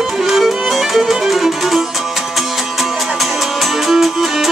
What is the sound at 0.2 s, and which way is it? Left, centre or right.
Music, centre.